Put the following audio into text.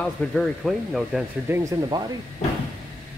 But very clean, no dents or dings in the body.